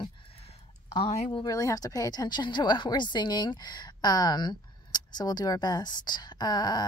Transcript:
I will really have to pay attention to what we're singing. So we'll do our best.